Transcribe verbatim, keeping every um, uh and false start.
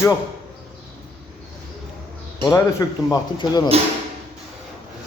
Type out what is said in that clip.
Yok. Orayı da söktüm, baktım çözemedim.